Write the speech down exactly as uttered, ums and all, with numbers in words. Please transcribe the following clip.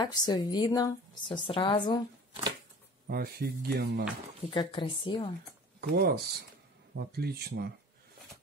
Так все видно, все сразу. Офигенно. И как красиво. Класс. Отлично.